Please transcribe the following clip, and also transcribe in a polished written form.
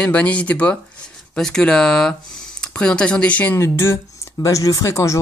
Bah n'hésitez pas, parce que la présentation des chaînes 2, bah je le ferai quand j'aurai.